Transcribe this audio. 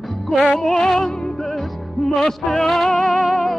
Como antes, más que